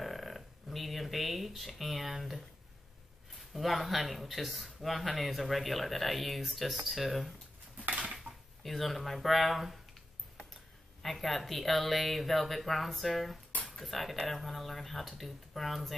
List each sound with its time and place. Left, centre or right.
0.0 s a sound: centre
3.3 s speech: centre
8.3 s drawer open or close: right
8.6 s speech: centre
11.0 s speech: centre